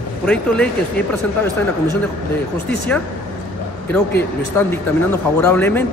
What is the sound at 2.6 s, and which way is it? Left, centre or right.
A man's voice, centre.